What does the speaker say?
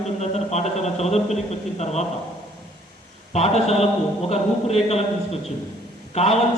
అతను పాఠశాల చౌదర్పల్లికి వచ్చిన తర్వాత పాఠశాలకు ఒక రూపురేఖలను తీసుకొచ్చిండు. కావలసిన.